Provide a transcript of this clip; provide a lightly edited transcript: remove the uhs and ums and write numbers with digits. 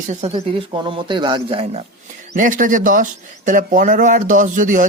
30-এর সাথে 30 কোনো মতেই ভাগ যায় না। নেক্সট আছে 10, তাহলে 15 আর 10 যদি হয়।